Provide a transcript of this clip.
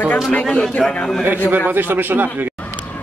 Έχει περπατήσει το μισό ναύπλιο.